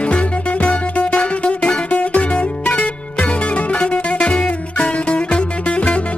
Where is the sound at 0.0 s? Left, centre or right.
Left.